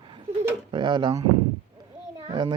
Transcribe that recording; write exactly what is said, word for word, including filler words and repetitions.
Kaya lang, ayan.